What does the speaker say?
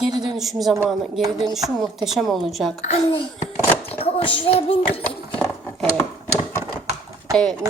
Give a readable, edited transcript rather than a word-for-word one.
Geri dönüşüm zamanı. Geri dönüşüm muhteşem olacak. Anne, o şuraya bindireyim. Evet. Evet.